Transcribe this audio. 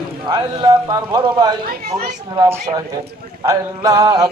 আল্লাহ, তার বড় ভাই নুর ইসলাম সাহেব, আল্লাহ।